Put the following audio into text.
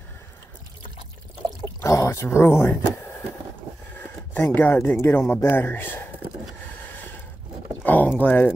Oh, it's ruined. Thank God it didn't get on my batteries. Oh, I'm glad I didn't.